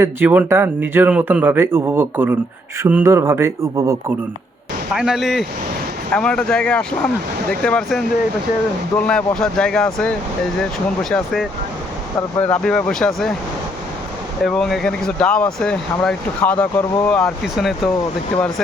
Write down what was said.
জীবনটা নিজের মতনভাবে উপভোগ করুন, সুন্দরভাবে উপভোগ করুন। ফাইনালি এমন একটা জায়গায় আসলাম, দেখতে পাচ্ছেন যে এই পাশে দোলনায় বসার জায়গা আছে, এই যে সুমন বসে আছে, তারপরে রাবি ভাই বসে আছে, এবং এখানে কিছু ডাব আছে, আমরা একটু খাওয়া দাওয়া করবো। আর পিছনে তো দেখতে পাচ্ছেন।